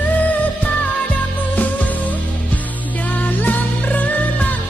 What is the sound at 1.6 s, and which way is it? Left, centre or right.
Music, left.